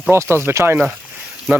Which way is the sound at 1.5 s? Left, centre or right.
Centre.